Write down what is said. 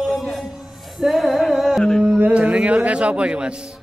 Jenenge orkes apa iki, Mas?